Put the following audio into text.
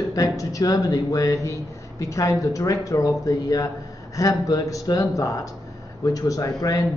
back to Germany, where he became the director of the Hamburg Sternwarte, which was a brand